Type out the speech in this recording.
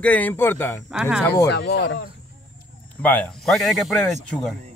¿Qué importa? Ajá. El sabor. El sabor. Vaya, ¿cuál querés que pruebe, Chuga?